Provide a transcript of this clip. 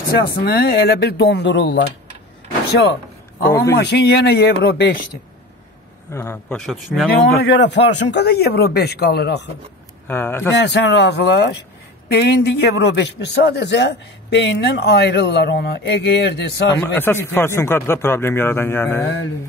Siyasını elə bil dondururlar. Vso. Amma maşın yenə Euro 5-dir. Aha, başa düşdüm. Yəni ona görə farsunka da Euro 5 qalır axı. Hə, bir dənə sən razılaş. Beyindir Euro 5. Biz sadəcə beyindən ayırırlar onu. EGR-dir, sadəcə. Amma əsas farsunkadır da problem yaradan yəni. Bəli.